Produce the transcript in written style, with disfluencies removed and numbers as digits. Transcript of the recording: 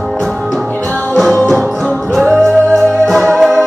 And I won't complain.